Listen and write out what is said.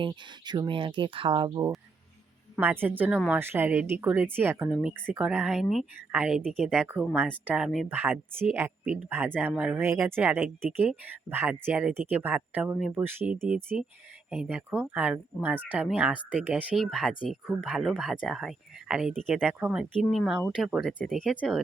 সুমেয়াকে খাওয়াবো। মাছের জন্য মশলা রেডি করেছি, এখনও মিক্সি করা হয়নি। আর এদিকে দেখো মাছটা আমি ভাজছি, এক পিঠ ভাজা আমার হয়ে গেছে, আর একদিকে ভাজছি, আর এদিকে ভাতটাও আমি বসিয়ে দিয়েছি। এই দেখো, আর মাছটা আমি আস্তে গ্যাসেই ভাজি, খুব ভালো ভাজা হয়। আর এইদিকে দেখো আমার গিন্নি মা উঠে পড়েছে, দেখেছো?